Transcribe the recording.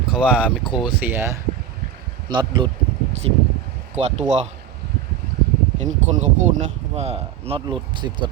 เขาว่าไมโครเสีย น็อตหลุด10กว่าตัว เห็นคนเขาพูดนะว่าน็อตหลุด10กว่า